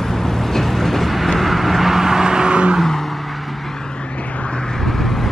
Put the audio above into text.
(no speech)